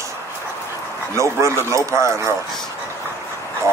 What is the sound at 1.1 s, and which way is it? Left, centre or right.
Speech, right.